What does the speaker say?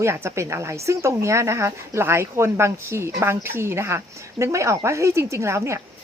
อยากจะเป็นอะไร ซึ่งตรงนี้นะคะ หลายคนบางทีนะคะ นึกไม่ออกว่าเฮ้ยจริง ๆ แล้วเนี่ย